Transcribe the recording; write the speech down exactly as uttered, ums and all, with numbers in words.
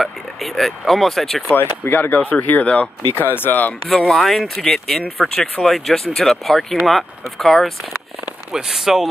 Uh, almost at Chick-fil-A. We gotta go through here though, because um, the line to get in for Chick-fil-A, just into the parking lot of cars, was so